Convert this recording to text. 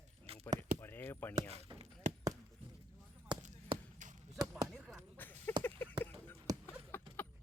മൂപ്പര് ഒരേ പണിയാണ്.